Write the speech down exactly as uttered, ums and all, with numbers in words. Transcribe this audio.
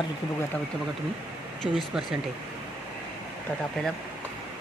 इथे बघूया आता. इथं बघा तुम्ही, चोवीस पर्सेंट आहे. तर आता आपल्याला.